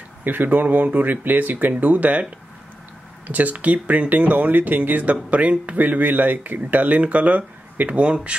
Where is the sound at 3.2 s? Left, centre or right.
Right.